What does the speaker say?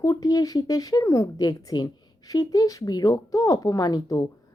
খুঁটিয়ে সীতেশের মুখ দেখছেন। সীতেশ বিরক্ত, অপমানিত।